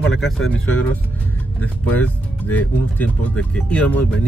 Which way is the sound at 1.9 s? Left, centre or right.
Centre.